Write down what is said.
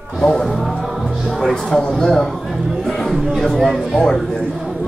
Mowing, but he's telling them he doesn't want them to mow every day.